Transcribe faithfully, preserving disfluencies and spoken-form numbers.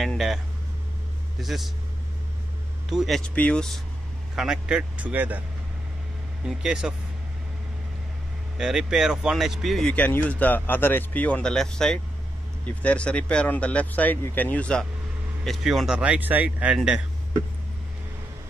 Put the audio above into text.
And uh, this is two H P Us connected together. In case of a repair of one H P U, you can use the other H P U on the left side. If there is a repair on the left side, you can use the H P U on the right side. And uh,